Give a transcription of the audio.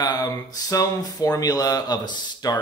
Some formula of a start.